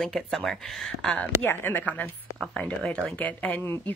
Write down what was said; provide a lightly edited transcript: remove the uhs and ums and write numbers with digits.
Link it somewhere. Yeah, in the comments. I'll find a way to link it. And you